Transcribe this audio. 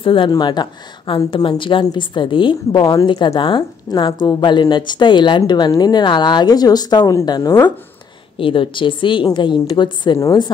అనమాట, అంత మంచిగా అనిపిస్తుంది. బాగుంది కదా, నాకు భలే నచ్చుతాయి ఇలాంటివన్నీ, నేను అలాగే చూస్తూ ఉంటాను. ఇది వచ్చేసి ఇంకా ఇంటికి వచ్చేసాను.